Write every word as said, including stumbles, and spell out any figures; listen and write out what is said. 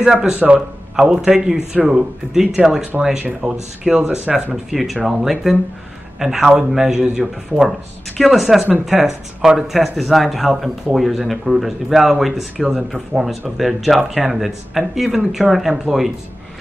Episode, I will take you through a detailed explanation of the skills assessment feature on LinkedIn and how it measures your performance. Skill assessment tests are the tests designed to help employers and recruiters evaluate the skills and performance of their job candidates and even the current employees.